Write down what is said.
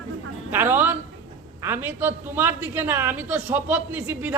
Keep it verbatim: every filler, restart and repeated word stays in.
কারণ আমি তো তোমার দিকে না, আমি তো শপথ নিছি। বিধান।